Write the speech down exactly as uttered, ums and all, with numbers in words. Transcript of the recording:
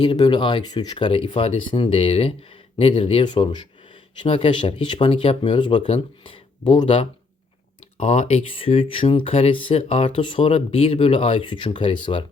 bir bölü a eksi üç kare ifadesinin değeri nedir diye sormuş. Şimdi arkadaşlar hiç panik yapmıyoruz. Bakın burada a eksi üçün karesi artı sonra bir bölü a eksi üçün karesi var.